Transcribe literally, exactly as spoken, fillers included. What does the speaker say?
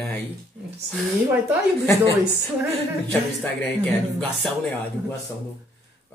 Aí. Sim, vai estar aí dos dois. Deixa no Instagram aí, que é a divulgação, né? A divulgação do.